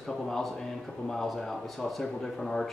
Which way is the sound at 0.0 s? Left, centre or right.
Centre.